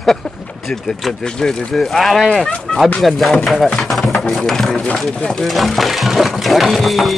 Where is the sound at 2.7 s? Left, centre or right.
Centre.